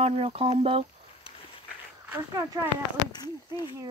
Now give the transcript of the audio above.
Reel combo. We're just gonna try it out. Like you can see here.